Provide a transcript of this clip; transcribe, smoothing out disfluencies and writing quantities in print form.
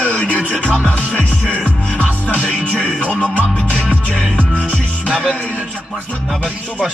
Nie czekam na szczęście, aż nadejdzie, ono ma być gdzie. Nawet suba.